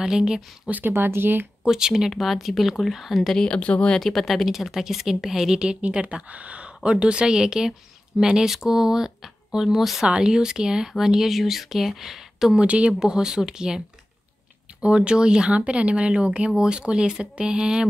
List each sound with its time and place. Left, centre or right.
0.0 s speech: centre
0.7 s speech: right
0.9 s speech: right
1.6 s speech: centre
3.5 s speech: left
4.0 s speech: centre
4.5 s speech: centre
5.6 s speech: right; by 10.0 s centre
10.0 s speech: right
12.5 s speech: right
13.0 s speech: centre
14.8 s speech: right